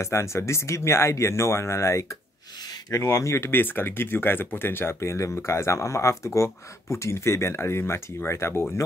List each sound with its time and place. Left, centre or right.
0.0 s speech: left
3.5 s speech: left